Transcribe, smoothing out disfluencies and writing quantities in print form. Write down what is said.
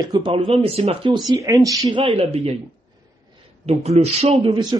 Que par le vin, mais c'est marqué aussi En Shira et la Beyaïn. Donc le chant devait se